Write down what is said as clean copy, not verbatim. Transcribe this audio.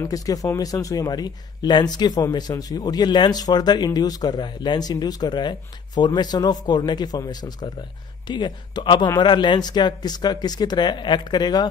किसके फॉर्मेशन हुई हमारी? लेंस की फॉर्मेशन हुई, और ये lens further induce कर रहा है, लेंस इंड्यूस कर रहा है formation of cornea की फॉर्मेशन कर रहा है, ठीक है। तो अब हमारा लेंस क्या किसकी तरह एक्ट करेगा?